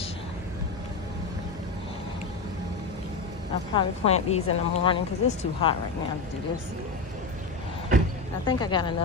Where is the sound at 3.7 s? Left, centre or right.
Centre.